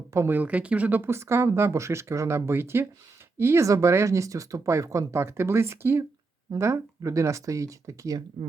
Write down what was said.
Помилки, які вже допускав, да, бо шишки вже набиті. І з обережністю вступай в контакти близькі. Да? Людина стоїть такі.